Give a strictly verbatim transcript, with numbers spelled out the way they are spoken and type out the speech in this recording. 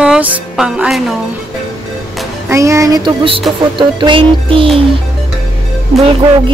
Pang ano. Ayan, ito gusto ko to. twenty. Bulgogi.